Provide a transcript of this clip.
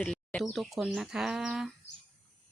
ทุกๆคนนะคะ